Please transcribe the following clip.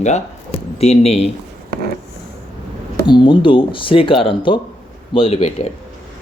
దీన్ని ముందు శ్రీకారంతో మొదలుపెట్టాడు.